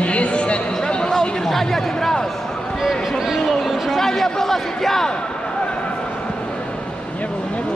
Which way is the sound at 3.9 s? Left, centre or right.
Centre.